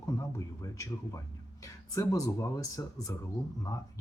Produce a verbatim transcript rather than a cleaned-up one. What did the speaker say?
На бойове чергування. Це базувалося загалом на